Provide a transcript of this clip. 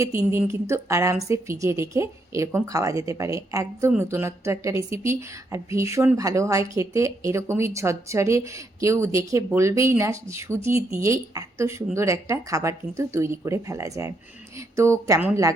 3 দিন কিন্তু আরামসে ফ্রিজে রেখে এরকম খাওয়া যেতে পারে। একদম নতুনত্ব একটা রেসিপি আর ভীষণ ভালো হয় খেতে। এরকমই ঝরঝরে, কেউ দেখে বলবেই না সুজি দিয়েই এত সুন্দর একটা খাবার কিন্তু তৈরি করে ফেলা যায়। তো কেমন লাগলো?